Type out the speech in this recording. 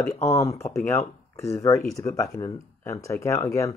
The arm popping out, because it's very easy to put back in and take out again.